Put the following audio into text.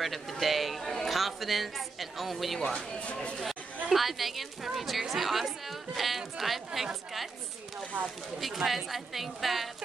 Word of the day, confidence and own who you are. I'm Megan from New Jersey also, and I picked guts because I think that